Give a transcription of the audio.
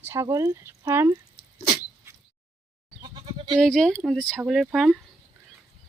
ছাগল ফার্ম। এই যে আমাদের ছাগলের ফার্ম।